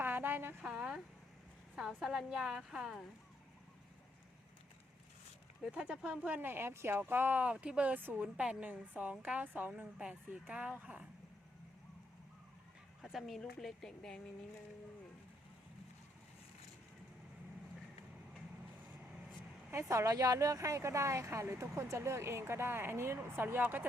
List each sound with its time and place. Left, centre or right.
0.0 s a sound: right
0.6 s a sound: centre
1.7 s a woman's voice: centre
5.6 s speech: centre
13.0 s a woman's voice: centre
19.9 s speech: right